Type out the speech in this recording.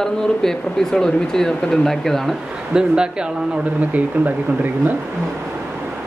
600 paper പീസുകൾ ഒരുമിച്ച് ചേർത്തിട്ട് ഉണ്ടാക്കിയതാണ്. ഇത് ഉണ്ടാക്കിയ ആളാണ് അവിടെ ഇരുന്ന് കേക്ക് ഉണ്ടാക്കിക്കൊണ്ടിരിക്കുന്നത്.